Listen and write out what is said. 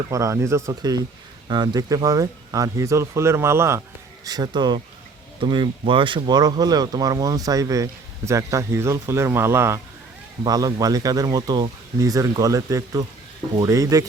পরা নিজের চোখেই দেখতে পাবে। আর হিজল ফুলের মালা, সে তো তুমি বয়সে বড় হলেও তোমার মন চাইবে যে একটা হিজল ফুলের মালা বালক বালিকাদের মতো নিজের গলেতে একটু পরেই দেখি।